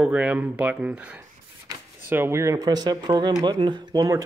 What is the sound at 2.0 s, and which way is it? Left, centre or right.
Speech, right.